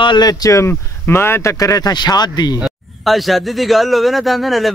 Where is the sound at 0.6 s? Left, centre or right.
Left.